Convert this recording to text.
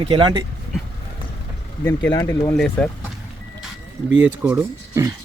దీనికి ఎలాంటి లోన్ లేదు sir. BH code.